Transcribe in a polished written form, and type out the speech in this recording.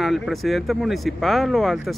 ¿Al presidente municipal o al